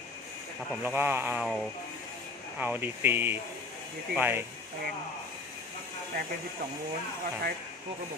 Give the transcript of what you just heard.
ครับผมแล้วก็เอา DC DC ไฟ แปลงเป็น 12 โวลต์ก็ใช้พวกระบบ